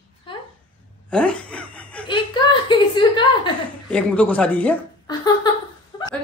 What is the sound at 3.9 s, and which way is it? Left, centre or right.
A woman's voice, centre.